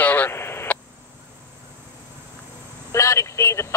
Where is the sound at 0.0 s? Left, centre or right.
Left.